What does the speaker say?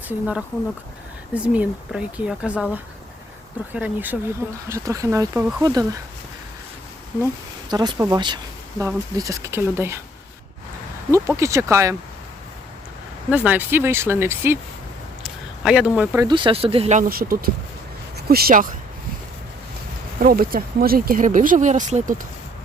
На рахунок змін, про які я казала трохи раніше в відео. Вже трохи навіть повиходили. Ну, зараз побачимо. Да, вон, дивіться, скільки людей. Ну, поки чекаємо. Не знаю, всі вийшли, не всі. А я думаю, пройдуся сюди, гляну, що тут в кущах робиться. Може, які гриби вже виросли тут.